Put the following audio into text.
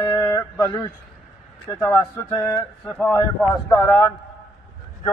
بلوچ کہ توسط سپاہ پاسداران۔